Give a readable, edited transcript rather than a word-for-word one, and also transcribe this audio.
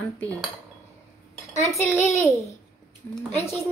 Auntie. Auntie Lily. And she's